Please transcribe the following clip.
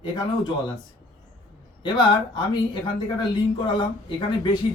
এখানেও জল আছে। এবার আমি এখান থেকে একটা লিঙ্ক করালাম, এখানে বেশি।